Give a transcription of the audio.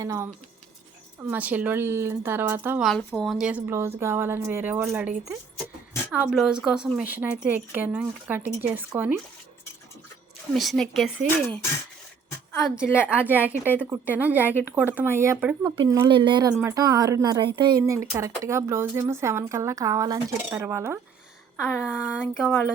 నేను మా చెల్లెళ్ళు వెళ్ళిన తర్వాత వాళ్ళు ఫోన్ చేసి బ్లౌజ్ కావాలని వేరే వాళ్ళు అడిగితే ఆ బ్లౌజ్ కోసం మిషన్ అయితే ఎక్కాను. ఇంకా కటింగ్ చేసుకొని మిషన్ ఎక్కేసి ఆ జాకెట్ అయితే కుట్టాను. జాకెట్ కుడతాం అయ్యేప్పటికి మా పిన్నోళ్ళు వెళ్ళారనమాట. 6:30 అయితే అయిందండి కరెక్ట్గా. బ్లౌజ్ ఏమో 7 కల్లా కావాలని చెప్పారు వాళ్ళు. ఇంకా వాళ్ళు.